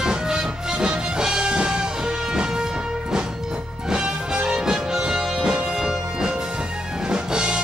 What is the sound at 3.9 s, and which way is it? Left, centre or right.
Music, centre.